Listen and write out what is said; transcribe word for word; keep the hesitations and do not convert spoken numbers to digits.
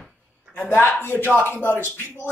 And that we are talking about is people.